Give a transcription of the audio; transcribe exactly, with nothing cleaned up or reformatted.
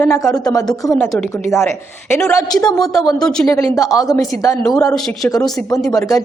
Car ತಮ್ಮ ದುಃಖವನ್ನ ತೋಡಿಕೊಂಡಿದ್ದಾರೆ. ಇನ್ನು ರಾಜ್ಯದ ಮೂವತ್ತ ಒಂದು ಜಿಲ್ಲೆಗಳಿಂದ ಆಗಮಿಸಿದ್ದ ನೂರಾರು ಶಿಕ್ಷಕರು, ಸಿಬ್ಬಂದಿ ವರ್ಗ.